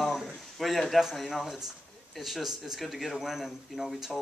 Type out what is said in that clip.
But yeah, definitely, you know, it's good to get a win, and you know, we told.